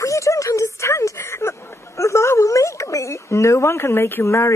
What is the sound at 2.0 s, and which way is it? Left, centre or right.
A woman's voice, left.